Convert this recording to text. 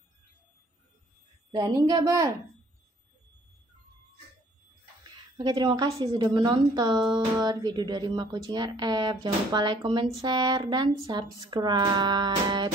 Berani nggak, Bal? Oke, terima kasih sudah menonton video dari Mak Kucing RF. Jangan lupa like, comment, share, dan subscribe.